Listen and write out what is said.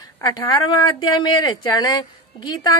18वां अध्याय मेरे चरण। गीता।